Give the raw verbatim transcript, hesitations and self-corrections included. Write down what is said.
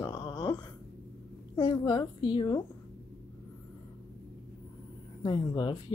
Aw, I love you. I love you.